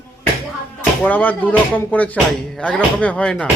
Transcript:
ওর আবার দু রকম করে চাই, এক রকমে হয় না।